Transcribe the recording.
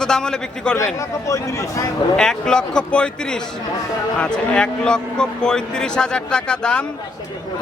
দাম হলে বিক্রি করবেন? 1,35,000। আচ্ছা, 1,35,000 টাকা দাম।